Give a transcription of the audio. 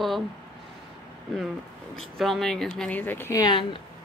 Filming as many as I can.